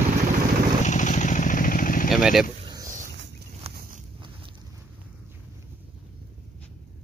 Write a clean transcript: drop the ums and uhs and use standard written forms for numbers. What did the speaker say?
اے میݙے۔